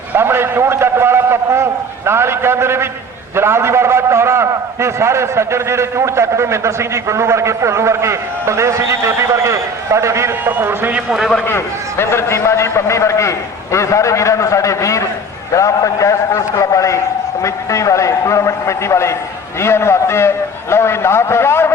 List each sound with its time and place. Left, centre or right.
0.1 s a man's voice: right
10.9 s a man's voice: centre
11.4 s a man's voice: left